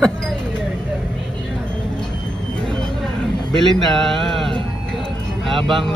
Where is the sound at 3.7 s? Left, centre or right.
Centre.